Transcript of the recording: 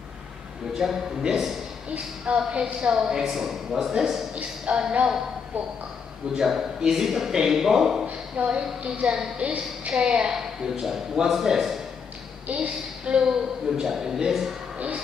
Good job. And this? It's a pencil. Excellent. What's this? It's a notebook. Good job. Is it a table? No, it isn't. It's chair. Good job. What's this? It's blue. Good job. And this? It's